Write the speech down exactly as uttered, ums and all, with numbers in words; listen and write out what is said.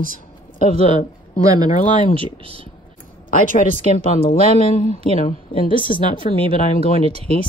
Of the lemon or lime juice. I try to skimp on the lemon, you know, and this is not for me, but I'm going to taste.